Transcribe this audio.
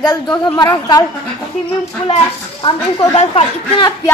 दोस्तों हमारा कल स्विमिंग पूल है, हम इसको कल इतना प्यार।